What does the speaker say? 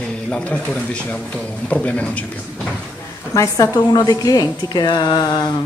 L'altro ancora invece ha avuto un problema e non c'è più. Ma è stato uno dei clienti che ha